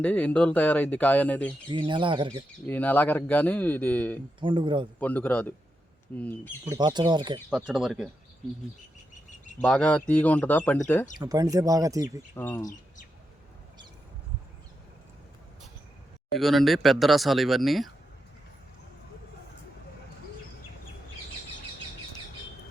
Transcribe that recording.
ఎన్ని రోజులు తయారైద్ది కాయ అనేది? ఈ నెల ఆఖరికి. ఈ నెలాఖరికి కానీ ఇది పండుగ రాదు. పండుకు రాదు. ఇప్పుడు పచ్చడి వరకే. పచ్చడి వరకే. బాగా తీగ ఉంటుందా పండితే? పండితే బాగా తీపి. ఇగోనండి పెద్ద రసాలు ఇవన్నీ.